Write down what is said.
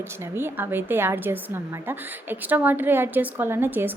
వచ్చినవి, అవైతే యాడ్ చేస్తున్నాను అనమాట. Extra water add చేసుకోవాలన్నా.